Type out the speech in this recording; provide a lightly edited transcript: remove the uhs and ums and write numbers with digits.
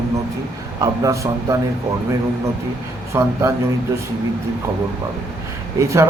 উন্নতি, আপনার সন্তানের কর্মের উন্নতি, সন্তানজনিত শ্রীবৃদ্ধির খবর পাবেন। এছাড়া।